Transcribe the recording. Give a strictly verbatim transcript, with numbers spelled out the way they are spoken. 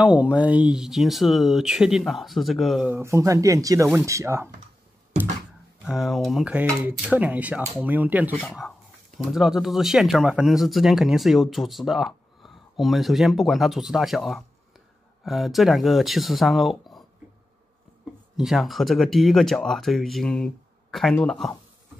那我们已经是确定啊，是这个风扇电机的问题啊。嗯、呃，我们可以测量一下啊，我们用电阻档啊，我们知道这都是线圈嘛，反正是之间肯定是有阻值的啊。我们首先不管它阻值大小啊，呃，这两个七十三欧，你像和这个第一个角啊，这已经开路了啊。